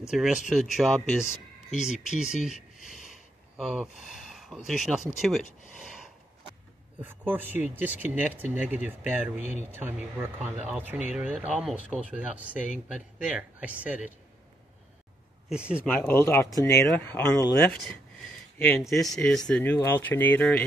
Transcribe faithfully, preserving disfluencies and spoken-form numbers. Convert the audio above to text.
The rest of the job is easy peasy. Uh, there's nothing to it. Of course, you disconnect the negative battery anytime you work on the alternator. That almost goes without saying, but there, I said it. This is my old alternator on the left, and this is the new alternator.